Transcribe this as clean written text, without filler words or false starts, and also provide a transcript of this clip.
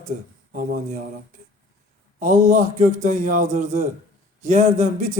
Aman ya Rabbi. Allah gökten yağdırdı. Yerden bir.